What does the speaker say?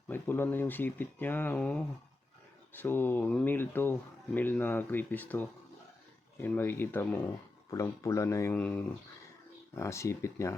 May pula na yung sipit niya, oh. So, male to. Male na crayfish to. Yan, makikita mo, oh. Pulang-pula na yung sipit niya.